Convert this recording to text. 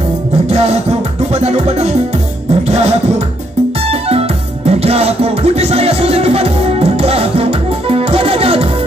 Guddaa koo, dubbadha, dubbadha. Guddaa koo, guddaa koo, guddisaa Yesuusin dubbadha. Guddaa koo, godha gaatu.